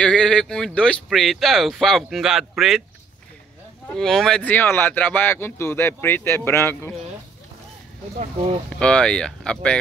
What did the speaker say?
Ele veio com dois pretos, o Fábio com gato preto. O homem é desenrolado, trabalha com tudo, é preto, é branco. Toda cor. Olha, a pegada.